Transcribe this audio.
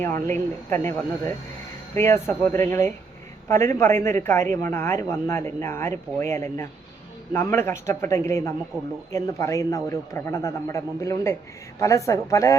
ഓൺലൈനിൽ തന്നെ വന്നത്. പ്രിയ സഹോദരങ്ങളെ, പലരും പറയുന്നൊരു കാര്യമാണ്, ആര് വന്നാലെന്നാ ആര് പോയാലെന്നാ, നമ്മൾ കഷ്ടപ്പെട്ടെങ്കിലേ നമുക്കുള്ളൂ എന്ന് പറയുന്ന ഒരു പ്രവണത നമ്മുടെ മുമ്പിലുണ്ട്. പല പല.